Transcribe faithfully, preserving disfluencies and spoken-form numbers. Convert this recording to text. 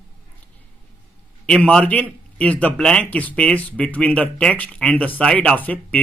A margin is the blank space between the text and the side of a page.